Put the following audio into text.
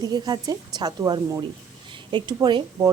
দিকে খাচ্ছে ছাতু আর মুড়ি। একটু পরে।